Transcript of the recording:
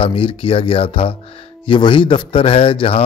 तामीर किया गया था। ये वही दफ्तर है जहां।